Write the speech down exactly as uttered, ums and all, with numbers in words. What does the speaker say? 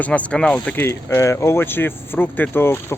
У нас канал такий е, овочі, фрукти, то хто.